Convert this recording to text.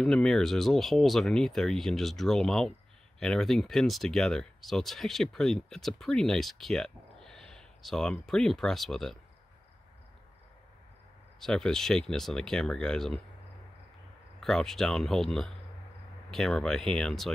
Even the mirrors, there's little holes underneath there. You can just drill them out and everything pins together. So it's actually it's a pretty nice kit. So I'm pretty impressed with it. Sorry for the shakiness on the camera, guys. I'm crouched down holding the camera by hand so I